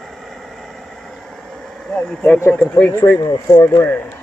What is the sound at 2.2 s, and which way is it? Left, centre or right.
Speech, left.